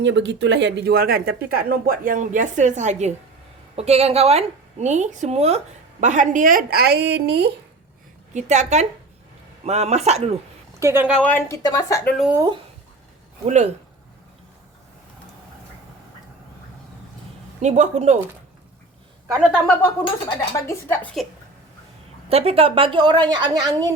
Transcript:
Begitulah yang dijual kan. Tapi Kak Noh buat yang biasa sahaja. Okey kawan-kawan, ni semua bahan dia, air ni kita akan masak dulu. Okey kawan-kawan, kita masak dulu gula. Ni buah kundur. Kak Noh tambah buah kundur sebab nak bagi sedap sikit. Tapi kalau bagi orang yang angin-angin.